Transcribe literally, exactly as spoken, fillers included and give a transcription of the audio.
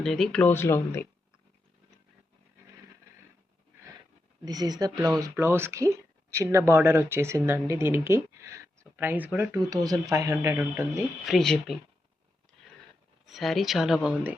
అనేది క్లోజ్లో ఉంది. This is the blouse. బ్లౌజ్కి చిన్న బార్డర్ వచ్చేసిందండి దీనికి. సో ప్రైస్ కూడా two thousand five hundred ఉంటుంది, ఫ్రీ షిప్పింగ్. శారీ చాలా బాగుంది.